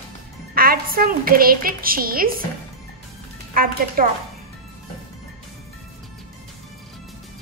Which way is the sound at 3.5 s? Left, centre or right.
Right.